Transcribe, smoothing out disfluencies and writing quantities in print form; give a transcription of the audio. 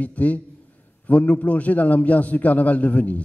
Vont nous plonger dans l'ambiance du carnaval de Venise.